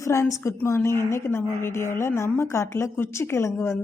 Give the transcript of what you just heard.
Friends, good morning. இன்றைக்கி நம்ம வீடியோவில் நம்ம காட்டில் குச்சி கிழங்கு வந்து.